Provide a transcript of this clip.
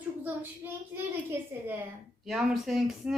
Çok uzamış. Benimkileri de keselim. Yağmur, seninkisini.